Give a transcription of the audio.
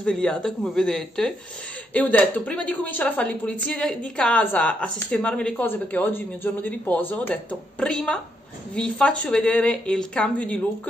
Svegliata, come vedete, e ho detto, prima di cominciare a fare le pulizie di casa, a sistemarmi le cose, perché oggi è il mio giorno di riposo, ho detto prima vi faccio vedere il cambio di look.